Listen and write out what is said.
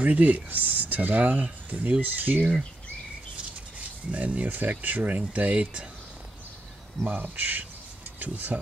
Here it is. Ta-da, the new Sphear. Manufacturing date March